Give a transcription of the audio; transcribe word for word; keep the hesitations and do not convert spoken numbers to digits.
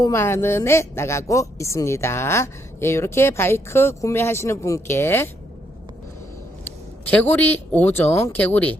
만 원에 나가고 있습니다. 예, 이렇게 바이크 구매하시는 분께 개구리 오 종 개구리.